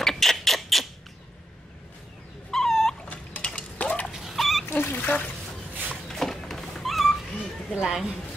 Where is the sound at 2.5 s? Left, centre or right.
Centre.